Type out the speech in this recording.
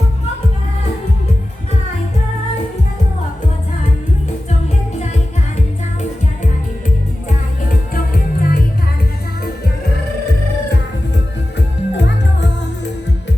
พบกัน อายเอ้ยอย่าลวกตัวฉัน จงเห็นใจกันเจ้าอย่าได้เปลี่ยนใจ จงเห็นใจกันเจ้าอย่าได้เปลี่ยนใจ ตัวตน